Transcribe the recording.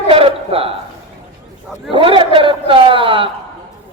ಕರುತ್ತ ಸೂರ್ಯ ಕರುತ್ತ.